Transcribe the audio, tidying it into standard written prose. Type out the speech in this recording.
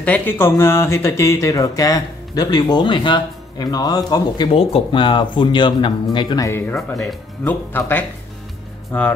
Test cái con Hitachi TRK W4 này ha. Em nó có một cái bố cục full nhôm nằm ngay chỗ này rất là đẹp, nút thao tác.